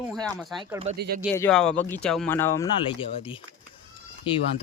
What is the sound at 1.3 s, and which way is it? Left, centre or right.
Speech, centre.